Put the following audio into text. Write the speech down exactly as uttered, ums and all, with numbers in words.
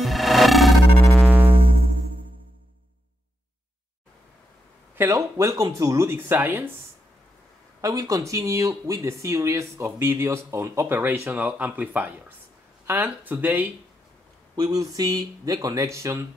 Hello, welcome to Ludic Science. I will continue with the series of videos on operational amplifiers, and today we will see the connection.